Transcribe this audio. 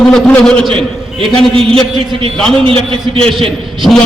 তুলে ধরেছেন। এখানে যে ইলেকট্রিসিটি, গ্রামীণ ইলেকট্রিসিটি এসেছেন।